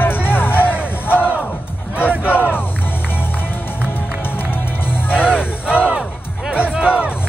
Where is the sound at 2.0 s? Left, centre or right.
Left.